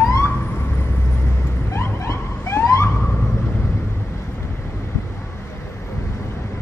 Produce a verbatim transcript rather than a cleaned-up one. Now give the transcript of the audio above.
(no speech)